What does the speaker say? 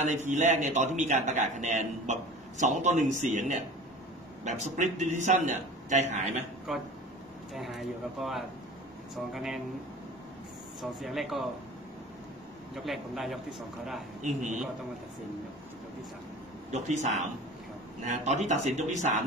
ในทีแรกเนี่ยตอนที่มีการประกาศคะแนนแบบ2-1เสียงเนี่ย แบบ split decision เนี่ยใจหายไหม ก็ ใจหายอยู่ครับเพราะว่า สองคะแนน สองเสียงแรกก็ ยกแรกผมได้ยกที่สองเขาได้ อือหือ ก็ต้องมาตัดสินยกที่สาม ยกที่สาม ครับ นะฮะตอนที่ตัดสินยกที่สาม